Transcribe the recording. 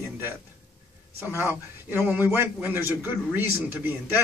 In debt. Somehow, you know, when there's a good reason to be in debt.